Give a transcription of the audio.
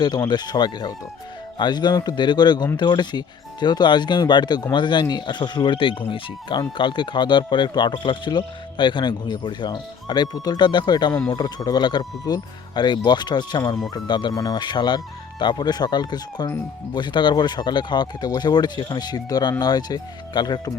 তোমাদের সবাইকে স্বাগত। আজকে আমি একটু দেরি করে ঘুম থেকে উঠেছি, যেহেতু আজকে আমি বাড়িতে ঘুমাতে যাইনি আর শ্বশুরবাড়িতেই ঘুমিয়েছি, কারণ কালকে খাওয়া দাওয়ার পরে একটু আটক লাগছিল, তাই এখানে ঘুমিয়ে পড়েছিলাম। আর এই পুতুলটা দেখো, এটা আমার মোটর ছোটোবেলাকার পুতুল। আর এই বক্সটা হচ্ছে আমার মোটর দাদার, মানে আমার শালার। তারপরে সকাল কিছুক্ষণ বসে থাকার পরে সকালে খাওয়া খেতে বসে পড়েছি। এখানে সিদ্ধ রান্না হয়েছে, কালকে একটু।